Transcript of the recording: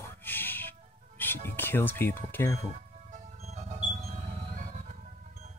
Shh. She kills people. Careful.